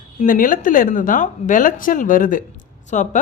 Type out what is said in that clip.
இந்த நிலத்திலிருந்து தான் விளைச்சல் வருது. ஸோ அப்போ